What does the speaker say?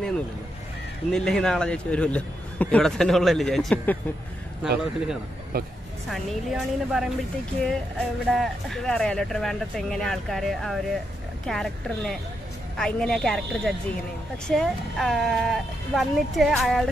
അങ്ങനെയൊന്നുമില്ലല്ലോ. ഇന്നില്ലെങ്കിൽ നാളെ ചേച്ചി വരുമല്ലോ, ഇവിടെ തന്നെ ഉള്ളല്ലേ ചേച്ചി, നാളെ മുതൽ കാണാം. ഓക്കെ. സണ്ണി ലിയോണി എന്ന് പറയുമ്പോഴത്തേക്ക് ഇവിടെ ഇത് അറിയാലോ, ട്രിവാൻഡ്രത്ത് എങ്ങനെ ആൾക്കാർ ആ ഒരു ക്യാരക്ടറിനെ എങ്ങനെയാ ക്യാരക്ടർ ജഡ്ജ് ചെയ്യുന്നത്. പക്ഷേ വന്നിട്ട് അയാളുടെ